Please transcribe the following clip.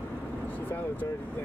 She found a dirty.